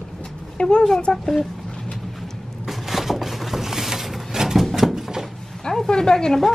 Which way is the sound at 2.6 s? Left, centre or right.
Centre.